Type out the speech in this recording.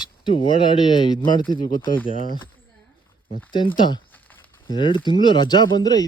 ಎಷ್ಟು ಓಡಾಡಿ ಇದು ಮಾಡ್ತಿದ್ವಿ ಗೊತ್ತಾಯ್ತಾ? ಮತ್ತೆಂತ 2 ತಿಂಗಳು ರಜಾ ಬಂದರೆ.